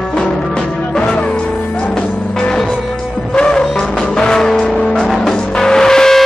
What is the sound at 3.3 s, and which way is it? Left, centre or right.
Music, centre.